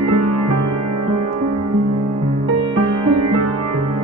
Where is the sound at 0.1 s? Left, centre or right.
Right.